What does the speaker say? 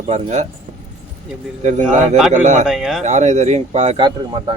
பாருங்க. எப்படி தெரியுதுங்களா? காட்டிருக்க மாட்டாங்க. யாரும் இது வரையும் காட்டிருக்க மாட்டாங்க.